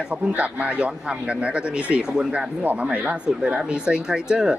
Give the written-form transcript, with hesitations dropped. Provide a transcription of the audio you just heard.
เขาเพิ่งกลับมาย้อนทำกันนะ ก็จะมี 4 ขบวนการเพิ่งออกมาใหม่ล่าสุดเลยนะ มีเซงไคเจอร์